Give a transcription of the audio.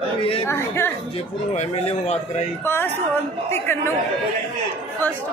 ये जयपुर MLA में बात कराई। पास करनो फर्स्ट।